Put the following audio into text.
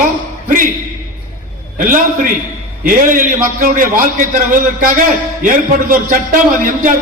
Free, எல்லாம் free. ஏழை எளிய மக்களுடைய வாழ்க்கை தர உயர்வதற்காக ஏற்படுத்த ஒரு சட்டம் அது எம்ஜிஆர்.